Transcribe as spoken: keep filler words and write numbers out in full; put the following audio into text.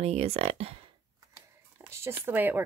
Use it. That's just the way it works.